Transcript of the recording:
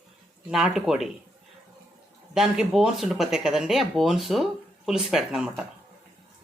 నాటుకోడి, దానికి బోన్స్ ఉండిపోతాయి కదండి, ఆ బోన్స్ పులుసు పెడుతున్నాను అనమాట.